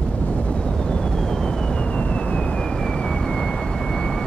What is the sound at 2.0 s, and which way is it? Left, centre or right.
Vehicle, left.